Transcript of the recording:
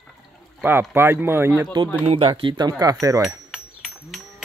Papai, manhã, todo mundo aqui, tamo café, olha.